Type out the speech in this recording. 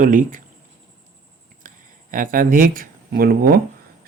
একাধিক বলবো।